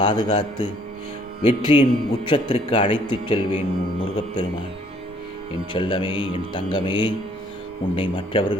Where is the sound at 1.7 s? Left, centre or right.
Centre.